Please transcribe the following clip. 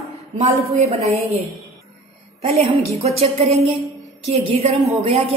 मालपुए बनाएंगे। पहले हम घी को चेक करेंगे कि ये घी गर्म हो गया क्या।